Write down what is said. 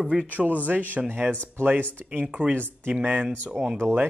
Virtualization has placed increased demands on the